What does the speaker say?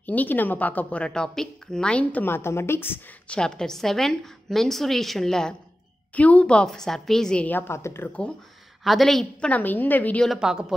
இன்றைக்கி நம்ம பார்க்க போகிற topic 9th mathematics chapter 7 மென்சுரேஷனில் cube of surface area பார்த்துட்ருக்கோம். அதில் இப்போ நம்ம இந்த வீடியோவில் பார்க்க போகிற